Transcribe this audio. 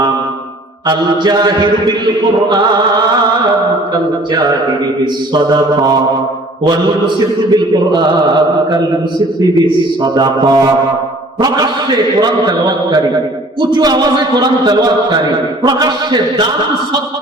আল জাহিরু বিল কুরআন কাল জাহিরি বিস সাদাকা ওয়াল মুসিররু বিল কুরআন কাল মুসিররি বিস সাদাকা। প্রকাশ্যে কোরআন তেলাওয়াতকারী, উঁচু আওয়াজে কোরআন তেলাওয়াতকারী, প্রকাশ্যে দান।